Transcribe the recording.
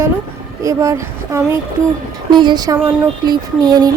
গেল। এবার আমি একটু নিজের সামান্য ক্লিপ নিয়ে নিলাম।